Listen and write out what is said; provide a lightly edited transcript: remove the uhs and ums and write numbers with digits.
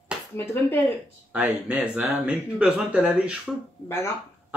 Tu mettras une perruque. Hey, mais hein, même plus besoin de te laver les cheveux. Ben non.